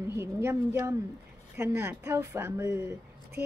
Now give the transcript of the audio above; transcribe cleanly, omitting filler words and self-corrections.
หินย่อมๆ ขนาดเท่าฝ่ามือ